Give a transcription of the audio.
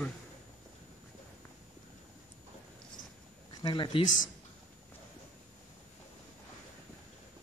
Connect like this.